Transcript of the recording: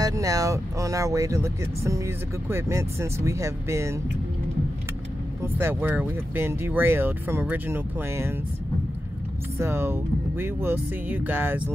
Heading out on our way to look at some music equipment since we have been, what's that word? We have been derailed from original plans. So we will see you guys.